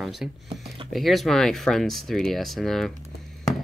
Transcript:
Promising. But here's my friend's 3DS, and now.